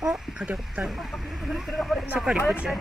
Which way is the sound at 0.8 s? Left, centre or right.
Centre.